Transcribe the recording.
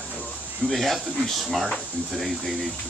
Do they have to be smart in today's day and age to